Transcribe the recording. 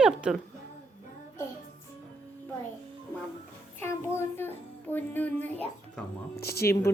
Yaptın? Evet. Böyle. Mama, sen burnunu yap. Tamam. Çiçeğin.